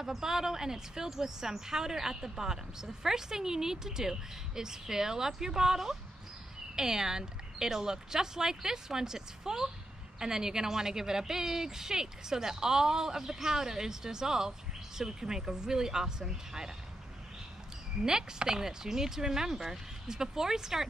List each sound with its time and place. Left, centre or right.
0.0 s a woman's voice: centre
18.0 s a woman's voice: right